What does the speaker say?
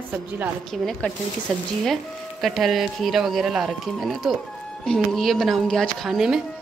सब्जी ला रखी है मैंने, कटहल की सब्जी है, कटहल खीरा वगैरह ला रखी है मैंने, तो ये बनाऊंगी आज खाने में।